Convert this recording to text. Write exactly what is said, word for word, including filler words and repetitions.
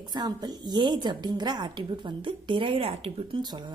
Example, age அப்படிங்கிற attribute வந்து derived ஆட்ரிபியூட்னு சொல்லலாம்.